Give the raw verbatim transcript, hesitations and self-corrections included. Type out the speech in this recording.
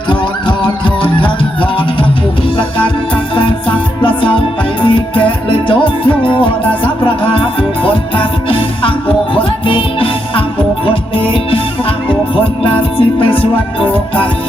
ถอนถอนถอนทั้งถอนทั้งปุประกันตั้งแต่สับละเศร้าไปดีแกะเลยโจ๊กโทรศัพท์ราคาผู้คนนั้นอาโมคนนี้อาโมคนนี้อาโมคนนั้นสิไปชวนโมกัน